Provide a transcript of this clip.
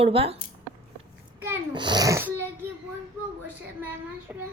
করবা? কেন? স্কুলে গিয়ে বসবো, বসে ম্যাম আসবে।